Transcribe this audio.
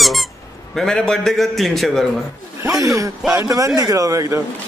मैं मेरे बर्थडे का क्लीन शेव करूंगा। एंटमैन दिख रहा हूँ मैं एकदम।